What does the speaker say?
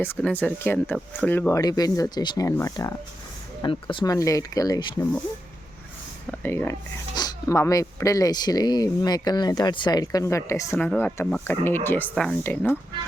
చేసుకునేసరికి అంత full body pains వచ్చేసినాయి అనమాట. అందుకోసం మనం లేట్గా లేచినాము. ఇదిగోండి, మా అమ్మ ఇప్పుడే లేచి మేకలను అయితే అటు సైడ్ కని కట్టేస్తున్నారు. అత్తమ్మ అక్కడ నీట్ చేస్తా అంటేను.